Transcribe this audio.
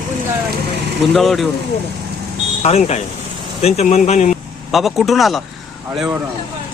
गुंदाळवाडीवरून. कारण काय आहे? त्यांच्या मनमानी. बाबा, कुठून आला? आळेवरून.